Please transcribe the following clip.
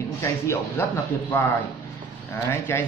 Những chai rượu rất là tuyệt vời. Đấy, chai.